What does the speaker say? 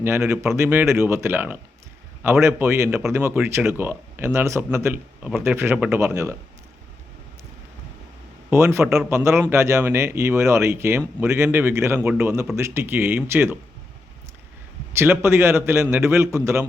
ഞാനൊരു പ്രതിമയുടെ രൂപത്തിലാണ്, അവിടെ പോയി എന്റെ പ്രതിമ കുഴിച്ചെടുക്കുക എന്നാണ് സ്വപ്നത്തിൽ പ്രത്യക്ഷപ്പെട്ട് പറഞ്ഞത്. ഭുവൻ ഭട്ടർ പന്തളം രാജാവിനെ ഈ വിവരം അറിയിക്കുകയും മുരുകന്റെ വിഗ്രഹം കൊണ്ടുവന്ന് പ്രതിഷ്ഠിക്കുകയും ചെയ്തു. ചിലപ്പതികാരത്തിലെ നെടുവേൽ കുന്തറം